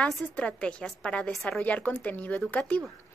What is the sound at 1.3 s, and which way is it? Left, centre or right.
Speech, centre.